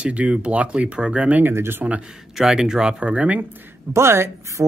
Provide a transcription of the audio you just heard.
To do Blockly programming and they just want to drag and drop programming. But for